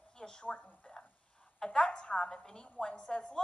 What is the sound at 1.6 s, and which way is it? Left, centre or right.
A woman's voice, centre.